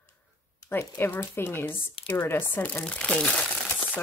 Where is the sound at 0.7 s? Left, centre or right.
Left.